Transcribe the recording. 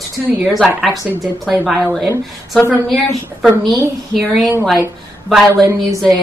2 years, I actually did play violin. So for me, hearing like violin music